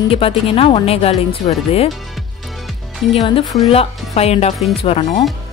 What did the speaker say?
இங்கே பார்த்தீங்கன்னா 1.25 இன்ச் வருது. இங்கே வந்து ஃபுல்லாக 5.5 இன்ச் வரணும்.